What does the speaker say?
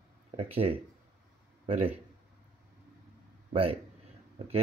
Okey. Boleh. Baik. Okey.